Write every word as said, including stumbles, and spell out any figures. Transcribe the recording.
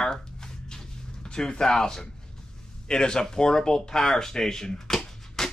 two thousand. It is a portable power station.